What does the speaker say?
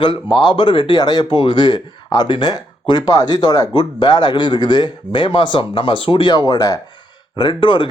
மாபெரும் வெற்றி அடைய போகுது அப்படின்னு. குறிப்பாக அஜித்தோட good bad ugly இருக்குது. மே மாதம் நம்ம சூர்யாவோட ரெட்ரோ இருக்குது.